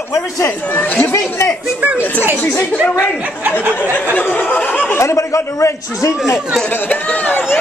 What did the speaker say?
Where is it? You've eaten it! She's eaten the ring! Anybody got the ring? She's eaten it.